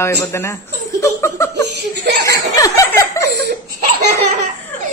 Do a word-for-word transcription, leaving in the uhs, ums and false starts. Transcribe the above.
అయిపోద్దనా?